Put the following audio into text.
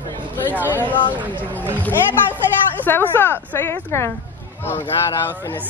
Everybody say down. Say what's up. Say your Instagram. Oh God, I was finna.